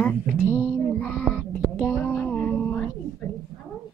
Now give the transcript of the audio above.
Acting like a guy.